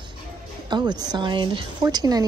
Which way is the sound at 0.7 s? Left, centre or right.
Centre.